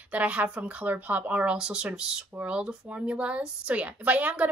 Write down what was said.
that I have from ColourPop are also sort of swirled formulas. So yeah, if I am gonna